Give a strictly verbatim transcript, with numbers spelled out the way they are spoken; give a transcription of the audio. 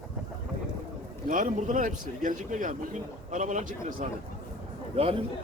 Yarın buradalar hepsi. Gelecekler yarın. Bugün arabaları çektiler sadece. Yarın.